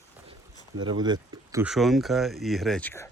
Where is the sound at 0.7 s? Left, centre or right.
Centre.